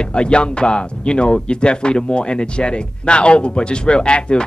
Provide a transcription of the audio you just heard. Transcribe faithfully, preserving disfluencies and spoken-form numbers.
A young vibe. You know, you're definitely the more energetic, not over, but just real active.